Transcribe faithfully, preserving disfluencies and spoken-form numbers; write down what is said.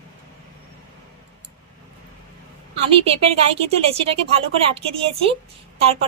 আমি পেঁপের গায়ে কিন্তু লেচিটাকে ভালো করে আটকে দিয়েছি। তারপর।